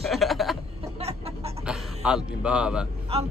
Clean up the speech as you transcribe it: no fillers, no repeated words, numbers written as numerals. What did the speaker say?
Allt ni behöver. Allt.